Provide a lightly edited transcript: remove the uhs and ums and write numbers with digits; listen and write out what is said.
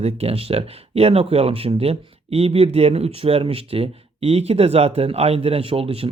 Gençler. Yerine koyalım şimdi. I1 değerini 3 vermişti. I2 de zaten aynı direnç olduğu için.